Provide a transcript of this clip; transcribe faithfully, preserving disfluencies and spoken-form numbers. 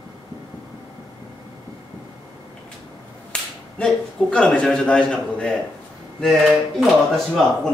で、ここからめちゃめちゃ大事なことで、で、今私はここに。